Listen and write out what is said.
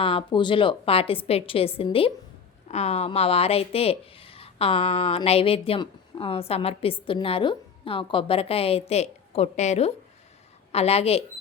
పూజలో పార్టిసిపేట్ చేసింది. మా వారైతే నైవేద్యం సమర్పిస్తున్నారు. కొబ్బరికాయ అయితే కొట్టారు. అలాగే.